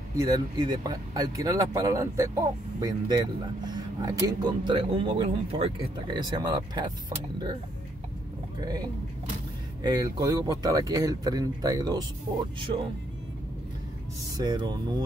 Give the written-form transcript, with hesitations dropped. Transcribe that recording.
Y de alquilarlas para adelante o venderlas. Aquí encontré un mobile home park. Esta calle se llama la Pathfinder. Okay. El código postal aquí es el 32809.